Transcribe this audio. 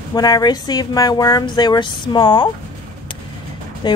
When I received my worms, they were small. They